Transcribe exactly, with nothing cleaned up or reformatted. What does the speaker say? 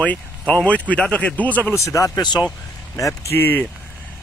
Aí, toma muito cuidado, reduz a velocidade, pessoal, né? Porque